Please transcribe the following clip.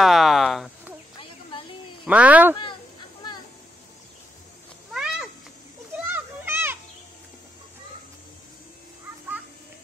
Ayo kembali. Mal. Mal, iki lho kena.